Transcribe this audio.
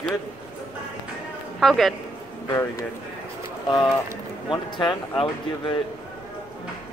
Good. How good? Very good. 1 to 10, I would give it.